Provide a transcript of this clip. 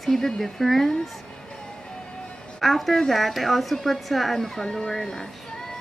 See the difference? After that, I also put sa ano ko, lower lash.